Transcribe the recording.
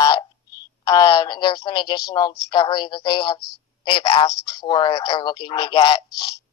And there's some additional discovery that they've asked for that they're looking to get.